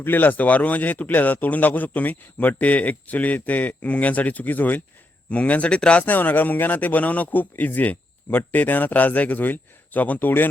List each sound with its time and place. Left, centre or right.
0.0 s a man's voice: left
6.1 s a man's voice: left